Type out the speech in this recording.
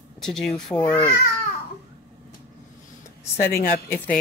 To do for setting up if they